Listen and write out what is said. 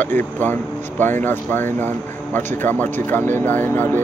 Hip and spine a spine and matica matica and the nine of the.